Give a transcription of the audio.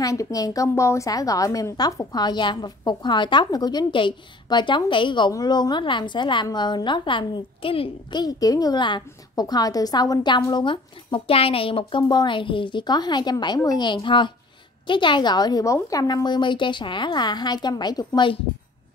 20.000 combo xả gội mềm tóc phục hồi và phục hồi tóc này cô chú anh chị, và chống gãy rụng luôn. Nó làm cái kiểu như là phục hồi từ sâu bên trong luôn á. Một chai này, một combo này thì chỉ có 270.000 thôi. Cái chai gội thì 450 ml, chai xả là 270 ml.